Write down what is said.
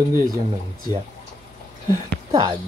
你先两只，趁。